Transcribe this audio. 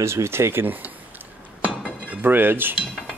Is we've taken the bridge.